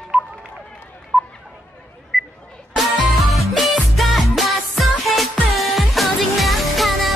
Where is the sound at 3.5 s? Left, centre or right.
Centre.